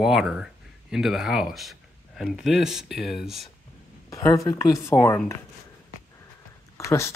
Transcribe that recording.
Water into the house. And this is perfectly formed crystal.